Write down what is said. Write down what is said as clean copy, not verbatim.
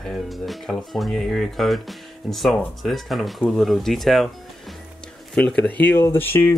Have the California area code and so on. So that's kind of a cool little detail. If we look at the heel of the shoe,